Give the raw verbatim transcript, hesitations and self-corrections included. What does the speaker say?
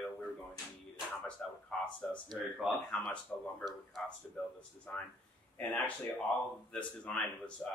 We were going to need and how much that would cost us. Very cost. And how much the lumber would cost to build this design. And actually, all of this design was uh,